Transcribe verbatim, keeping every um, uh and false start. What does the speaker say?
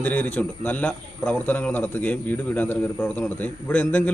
കേന്ദ്രീകരിച്ചുകൊണ്ട് നല്ല പ്രവർത്തനങ്ങൾ നടത്തുകയും വീട് വീടാന്തരം കയറി പ്രവർത്തനം നടത്തുകയും ഇവിടെ എന്തെങ്കിലും.